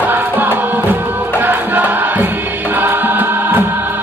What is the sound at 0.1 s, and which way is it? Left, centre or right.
Music, right.